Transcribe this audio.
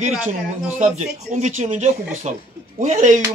Ikintu nkusabye, umva ikintu ngiye kugusaba uhereye uyu.